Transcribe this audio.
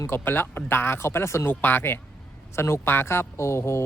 ก็ไปแล้วด่าเขาไปแล้วสนุกปากเนี่ย สนุกปากครับ โอ้โห